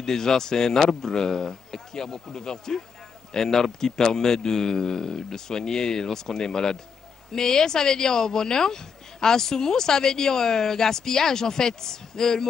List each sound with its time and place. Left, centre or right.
0.0 s a man's voice: centre